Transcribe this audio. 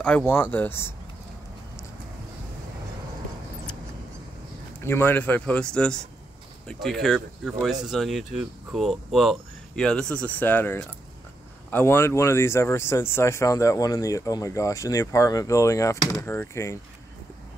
I want this. You mind if I post this? Like, do you care if your voice is on YouTube? Cool. Well, yeah, this is a Saturn. I wanted one of these ever since I found that one in the, oh my gosh, in the apartment building after the hurricane.